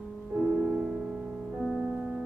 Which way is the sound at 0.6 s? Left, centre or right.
Centre.